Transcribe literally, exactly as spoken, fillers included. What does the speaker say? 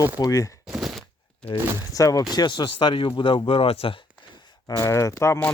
Топові. Е, Це взагалі со стар'ю буде вбиратися. Е, Там.